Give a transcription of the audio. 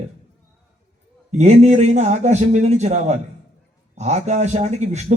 ఏ నీరైనా ఆకాశం మీద నుంచి రావాలి. ఆకాశానికి విష్ణు.